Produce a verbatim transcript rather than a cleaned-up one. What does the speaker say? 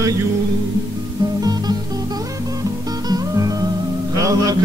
Ала.